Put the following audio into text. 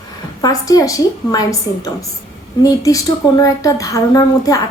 ফার্স্টে আসি mind symptoms. নির্দিষ্ট কোনো একটা ধারণার মধ্যে।